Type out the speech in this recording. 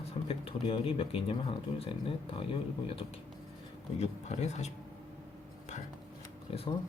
3 factorial이 몇 개 있냐면 하나, 둘, 셋, 넷, 다, 여, 일곱, 여덟 개. 6, 8에 48. 그래서